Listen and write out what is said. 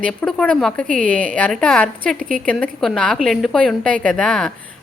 ఎప్పుడు కూడా మొక్కకి అరటి చెట్టుకి కిందకి కొన్ని ఆకులు ఎండిపోయి ఉంటాయి కదా.